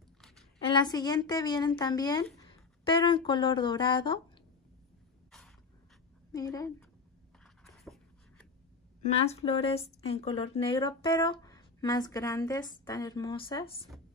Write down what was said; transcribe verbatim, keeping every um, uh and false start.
En la siguiente vienen también, pero en color dorado. Miren. Más flores en color negro, pero más grandes, tan hermosas.